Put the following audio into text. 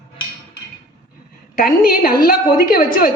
தண்ணி நல்லா கொதிக்க வச்சு.